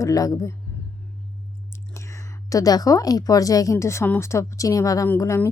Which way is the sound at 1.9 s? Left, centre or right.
Left.